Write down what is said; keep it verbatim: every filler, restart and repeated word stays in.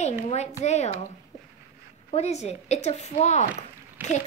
Right there. What is it? It's a frog. Kick.